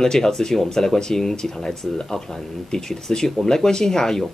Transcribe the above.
那这条资讯，我们再来关心几条来自奥克兰地区的资讯。我们来关心一下有。